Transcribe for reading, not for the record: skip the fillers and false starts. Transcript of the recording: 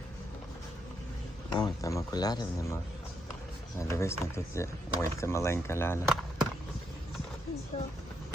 Ой, там окулярів нема. А дивись, ну тут є. Ой, це маленька ляля. Да.